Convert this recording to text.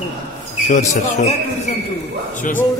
Sure sir, sure. Sure.